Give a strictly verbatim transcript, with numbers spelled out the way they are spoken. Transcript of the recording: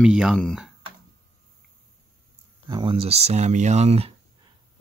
Young. That one's a Sam Young.